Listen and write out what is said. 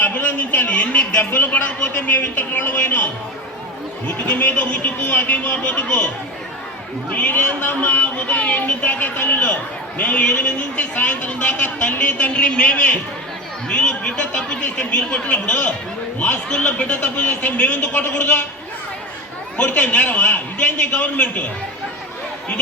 అభినందించాలి. ఎన్ని దెబ్బలు పడకపోతే మేము ఇంత పోయినాం. ఉతుకు మీద ఉతుకు, అది మా బతుకు. మీరేందమ్మా ఉదయం 8 దాకా తల్లులు, మేము 8 నుంచి సాయంత్రం దాకా తల్లి తండ్రి మేమే. మీరు బిడ్డ తప్పు చేస్తే మీరు కొట్టినప్పుడు మా స్కూల్లో బిడ్డ తప్పు చేస్తే మేమెందుకు కొట్టకూడదు? కొడితే నేరమా? ఇదేంది గవర్నమెంట్?